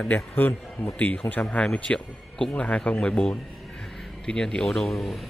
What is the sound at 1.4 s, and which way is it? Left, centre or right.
Speech, centre.